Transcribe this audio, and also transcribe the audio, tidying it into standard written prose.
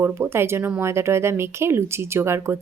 করব, তাই জন্য ময়দা টয়দা মেখে লুচির জোগাড় করছি।